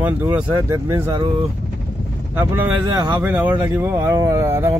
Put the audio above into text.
অকণমান দূৰ আছে, that means আৰু আপোনাক যে half an hour লাগিব আৰু আধা।